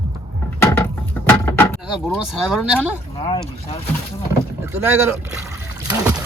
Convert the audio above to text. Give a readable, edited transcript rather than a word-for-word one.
বড় মাছ ছাড়াই পারো না। না, বিশাল। তোলাই গেল।